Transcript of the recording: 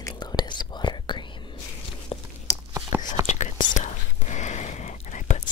Lotus water cream. Such good stuff. And I put